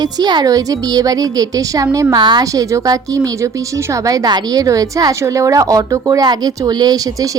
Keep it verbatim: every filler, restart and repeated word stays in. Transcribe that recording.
আর ওই যে বিয়েবাড়ির গেটের সামনে মা, সেজো কাকি, মেজো পিসি সবাই দাঁড়িয়ে রয়েছে। আসলে ওরা অটো করে আগে চলে এসেছে।